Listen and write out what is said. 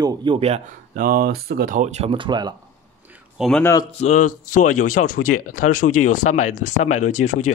右边，然后四个头全部出来了。我们呢，做有效数据，它的数据有300多 G 数据。